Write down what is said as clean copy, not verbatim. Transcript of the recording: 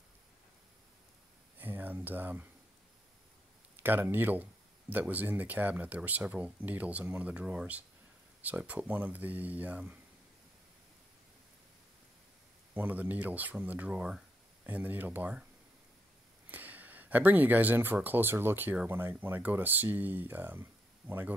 And got a needle that was in the cabinet. There were several needles in one of the drawers. So I put one of the needles from the drawer in the needle bar. I bring you guys in for a closer look here when I go to see.